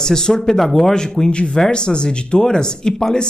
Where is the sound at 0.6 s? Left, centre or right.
Centre.